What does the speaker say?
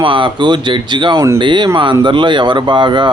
మాకు జడ్జిగా ఉండి మా అందరిలో ఎవరు బాగా